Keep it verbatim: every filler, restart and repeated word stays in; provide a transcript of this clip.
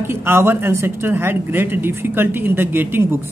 कि our ancestor had great difficulty in the getting books.